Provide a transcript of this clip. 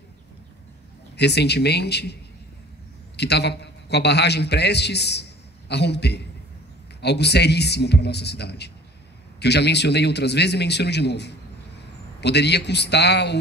recentemente, que estava com a barragem prestes a romper. Algo seríssimo para a nossa cidade, que eu já mencionei outras vezes e menciono de novo. Poderia custar